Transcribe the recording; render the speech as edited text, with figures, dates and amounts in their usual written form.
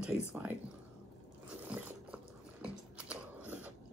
Tastes like.